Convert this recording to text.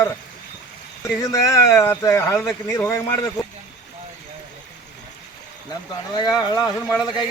ಇದರಿಂದ ಹಳ್ಳದಕ್ಕೆ ನೀರು ಹೋಗಂಗೆ ಮಾಡಬೇಕು. ನಮ್ಮ ತೋಟದಾಗ ಹಳ್ಳ ಹಸನು ಮಾಡೋದಕ್ಕಾಗಿ.